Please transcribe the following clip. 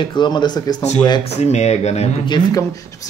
Reclama dessa questão do X e Mega, né? Porque fica tipo,